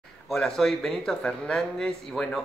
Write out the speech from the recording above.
Hola, soy Benito Fernández y bueno,